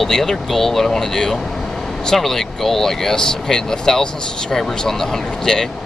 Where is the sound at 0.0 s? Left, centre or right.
Centre.